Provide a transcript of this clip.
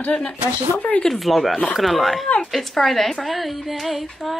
I don't know. She's not a very good vlogger, not gonna lie. It's Friday. Friday, Friday.